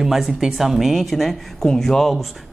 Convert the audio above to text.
Mais intensamente, né? Com jogos.